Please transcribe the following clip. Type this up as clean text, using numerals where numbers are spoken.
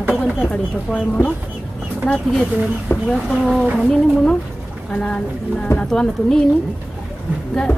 Koguo nitekarite kwae muno, natigite mugekuru munini muno na twana tunini.